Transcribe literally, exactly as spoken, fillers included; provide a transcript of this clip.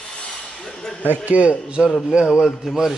هكا جربناها ولا démarrer.